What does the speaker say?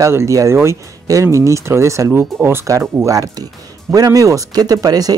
El día de hoy el ministro de Salud, Óscar Ugarte. Bueno amigos, ¿qué te parece